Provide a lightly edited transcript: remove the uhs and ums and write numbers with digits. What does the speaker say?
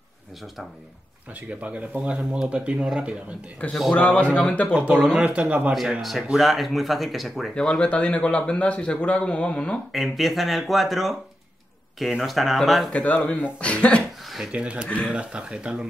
Eso está muy bien. Así que para que le pongas en modo pepino rápidamente. Que se cura básicamente por todo, ¿no? por lo menos tengas varias. Se cura, es muy fácil que se cure. Lleva el betadine con las vendas y se cura como vamos, ¿no? Empieza en el 4, que no está nada mal. Pero Que te da lo mismo. Sí, que tienes alquiler de las tarjetas, lo